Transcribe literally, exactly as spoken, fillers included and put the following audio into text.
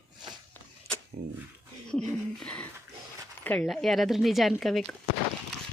ಕಳ್ಳ ಯಾರಾದರೂ ನಿಜ ಅನ್ಕೋಬೇಕು.